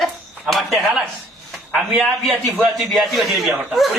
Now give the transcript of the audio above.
আমার টেকা লাগছে। আমি বিয়াতি ফুয়া, তুই বিয়াতি বেটিরে বিয়া করতাম।